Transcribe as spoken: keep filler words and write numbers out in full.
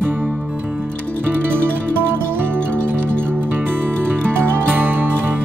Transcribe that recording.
(no speech)